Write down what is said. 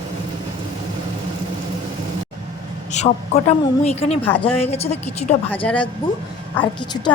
সবকটা মোমো এখানে ভাজা হয়ে গেছে, তো কিছুটা ভাজা রাখবো আর কিছুটা।